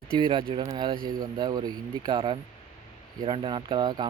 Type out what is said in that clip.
பிருத்திவிராஜுடன் வேலை செய்து வந்த ஒரு ஹிந்திக்காரன் 2 நாட்களாகக்.